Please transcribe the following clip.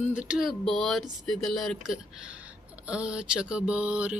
வந்துட்டு பார்ஸ் இதெல்லாம் இருக்குது. சக்கபார்.